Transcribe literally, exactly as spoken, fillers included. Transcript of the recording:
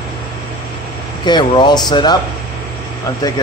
Okay, we're all set up. I'm taking